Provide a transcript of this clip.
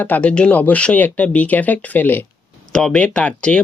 তাদের জন্য অবশ্যই একটা বিগ এফেক্ট ফেলে। তবে তার চেয়ে